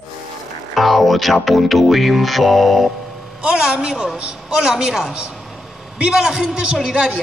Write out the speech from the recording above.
Ahotsa.info. Hola amigos, hola amigas. ¡Viva la gente solidaria!